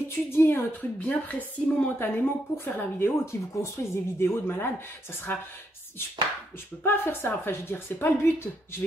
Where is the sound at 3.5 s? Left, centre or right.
Left.